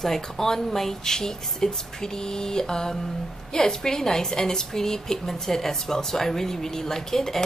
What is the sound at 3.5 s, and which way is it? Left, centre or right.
Speech, centre.